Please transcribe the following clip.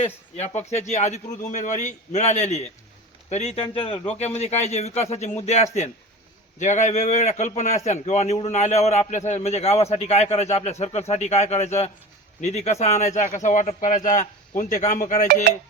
या पक्षाची अधिकृत उमेदवारी मिळालेली आहे. तरी त्यांच्या डोक्यामध्ये काय जे विकासाचे मुद्दे असतील, ज्या काही वेगवेगळ्या कल्पना असतील किंवा निवडून आल्यावर आपल्या म्हणजे गावासाठी काय करायचं, आपल्या सर्कलसाठी काय करायचं, निधी कसा आणायचा, कसा वाटप करायचा, कोणते कामं करायचे.